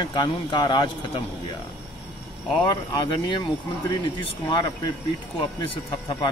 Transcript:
कानून का राज खत्म हो गया और आदरणीय मुख्यमंत्री नीतीश कुमार अपने पीठ को अपने से थपथपा।